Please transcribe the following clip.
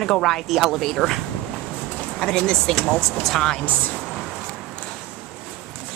Go ride the elevator. I've been in this thing multiple times.